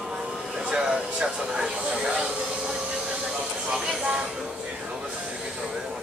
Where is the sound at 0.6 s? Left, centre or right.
Centre.